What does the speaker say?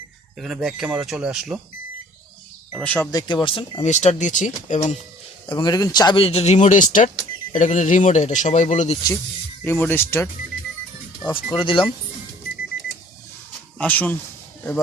এখানে back camera চলে আসলো, আপনারা সব দেখতে পাচ্ছেন। আমি স্টার্ট দিয়েছি এবং এটা কিন্তু চাবি, এটা রিমোটে স্টার্ট, এটা কিন্তু রিমোটে, এটা সবাই বলে দিচ্ছি, রিমোটে স্টার্ট। অফ করে দিলাম। আসুন। এবার।